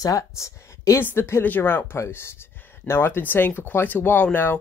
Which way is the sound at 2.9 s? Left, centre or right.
Left.